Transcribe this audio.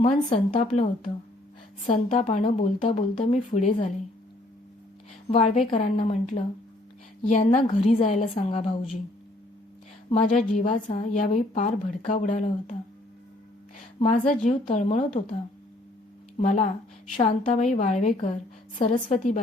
मन संतापलं होतं. संतापानं बोलता बोलता मी पुढे झाले. वाळवेकरांना म्हटलं, यांना घरी जायला सांगा भाऊजी. माझ्या जीवाचा यावेळी पार भडका उडाला होता. माझा जीव तळमळत होता. मला शांताबाई वाळवेकर, सरस्वतीबाई.